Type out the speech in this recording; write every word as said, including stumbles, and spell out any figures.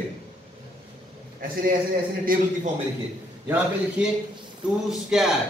ऐसे नहीं, ऐसे नहीं, ऐसे नहीं, टेबल की फॉर्म में लिखिए। यहां पे लिखिए टू स्क्वायर।